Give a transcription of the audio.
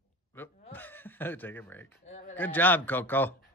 Take a break. Good job, Coco.